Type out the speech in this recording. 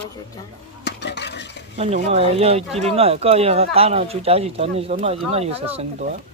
Nó nhung nó giờ chỉ đi nói có giờ cá nó chú trái gì cho nên nó nói gì nó nhiều sạch sinh đó.